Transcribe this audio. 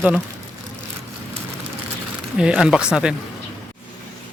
Ito, no? I-unbox natin.